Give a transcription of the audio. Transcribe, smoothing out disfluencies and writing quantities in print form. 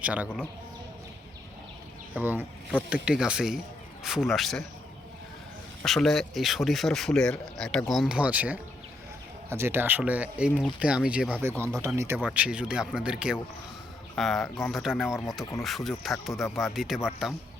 চারাগুলো, এবং প্রত্যেকটি গাছেই ফুল আসছে। আসলে এই শরীফার ফুলের একটা গন্ধ আছে, যেটা আসলে এই মুহূর্তে আমি যেভাবে গন্ধটা নিতে পারছি, যদি আপনাদেরকেও গন্ধটা নেওয়ার মতো কোনো সুযোগ থাকতো বা দিতে পারতাম।